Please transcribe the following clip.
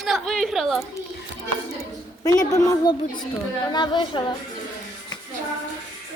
Вона виграла. Мене би могло бути 100. Вона виграла.